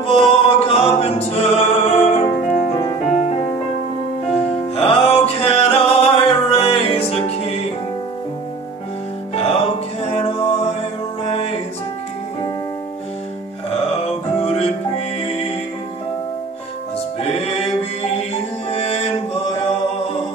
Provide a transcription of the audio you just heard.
Poor carpenter, how can I raise a king? How can I raise a king? How could it be, this baby in my arms?